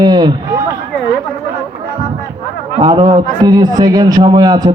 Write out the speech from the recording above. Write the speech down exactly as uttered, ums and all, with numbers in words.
আরো তিরিশ সেকেন্ড সময় আছে।